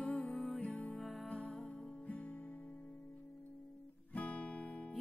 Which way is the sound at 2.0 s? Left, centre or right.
Left.